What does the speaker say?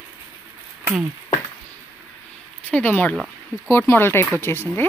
So ఇదో model, ఇది coat model type వచ్చేసింది.